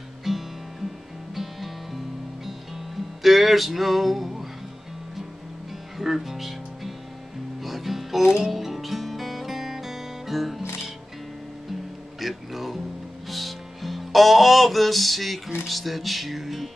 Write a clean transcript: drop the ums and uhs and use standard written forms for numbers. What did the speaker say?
There's no hurt like an old hurt. It knows all the secrets that you